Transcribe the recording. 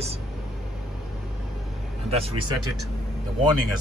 And that's reset it. The warning has